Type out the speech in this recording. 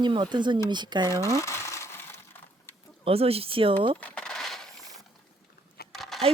손님은 어떤 손님이실까요? 어서 오십시오.